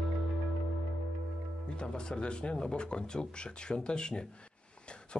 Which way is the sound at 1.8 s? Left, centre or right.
Left.